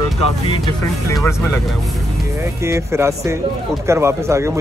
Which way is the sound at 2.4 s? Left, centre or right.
Centre.